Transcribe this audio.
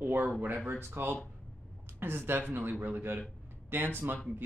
Or whatever it's called. This is definitely really good. Dance Monkey.